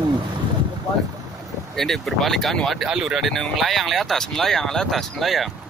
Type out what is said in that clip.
Ini berbalik anu, ada alur, ada yang ngelayang di atas, ngelayang di atas, ngelayang.